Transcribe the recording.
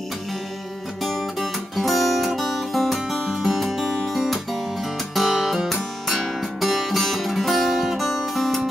(no speech)